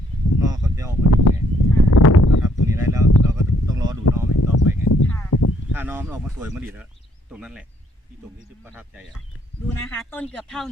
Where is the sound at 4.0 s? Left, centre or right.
Left.